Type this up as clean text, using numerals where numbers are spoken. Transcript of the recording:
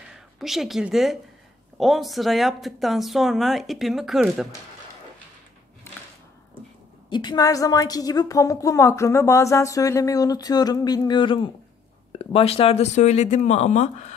Bu şekilde 10 sıra yaptıktan sonra ipimi kırdım. İpim her zamanki gibi pamuklu makrome. Bazen söylemeyi unutuyorum. Bilmiyorum başlarda söyledim mi ama.